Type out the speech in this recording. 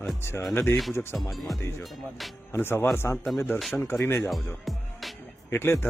અચ્છા, અને દેવી પૂજક સમાજમાંથી છો? સમાજ. અને સવાર સાંજ તમે દર્શન કરીને જ આવજો એટલે.